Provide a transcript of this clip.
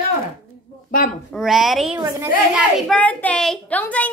Vamos. Ready? We're gonna sing happy birthday. Don't sing.